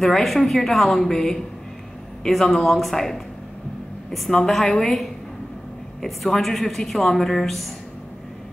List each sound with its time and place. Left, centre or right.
0.0 s a woman's voice: centre
4.5 s a woman's voice: centre
6.0 s a woman's voice: centre